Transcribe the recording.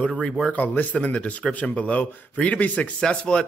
Notary work. I'll list them in the description below. For you to be successful at